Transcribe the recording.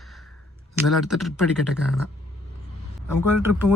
എന്തായാലും അടുത്ത ട്രിപ്പ് അടിക്കട്ടെ, കാണാം. നമുക്കൊരു ട്രിപ്പും.